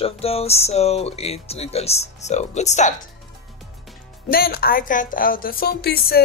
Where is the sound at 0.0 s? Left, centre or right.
Centre.